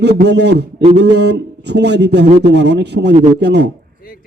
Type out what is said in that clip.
এগুলো গোমর, এগুলো সময় দিতে হবে তোমার, অনেক সময় দিতে হবে। কেন?